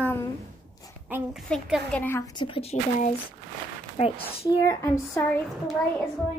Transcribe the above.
I think I'm gonna have to put you guys right here. I'm sorry if the light is going.